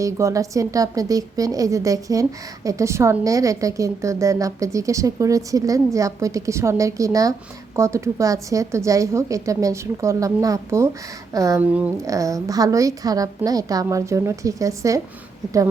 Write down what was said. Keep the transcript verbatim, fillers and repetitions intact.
এই গলার চেনটা আপনি দেখবেন, এই যে দেখেন এটা স্বর্ণের, এটা কিন্তু দেন আপনি জিজ্ঞাসা করেছিলেন যে আপু এটা কি স্বর্ণের কিনা, কতটুকু আছে। তো যাই হোক, এটা মেনশন করলাম না আপু, ভালোই, খারাপ না, এটা আমার জন্য ঠিক আছে। এটা।